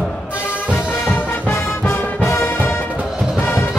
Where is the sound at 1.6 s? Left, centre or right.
Left.